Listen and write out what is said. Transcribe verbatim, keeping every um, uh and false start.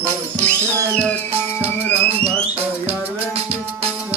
Şişeler, çamıran varsa yar bensiz.